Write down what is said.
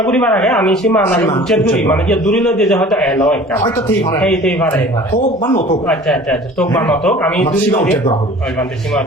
guribar age ami sima age ucched guri, mane je duri loi de je hoyto elo ekkan. Hoyto thei pare. Thei pare. Thok ba no thok. Accha, accha, accha. Thok ba no thok, ami duri loi de. Sima ucched gora poribo. Oi, bhante, sima.